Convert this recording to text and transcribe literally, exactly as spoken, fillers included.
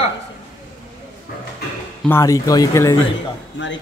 Marica, oye, ¿qué le dije?